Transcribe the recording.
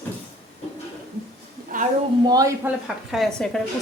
আৰু মই ইফালে ভাত খাই আছোঁ একেবাৰে।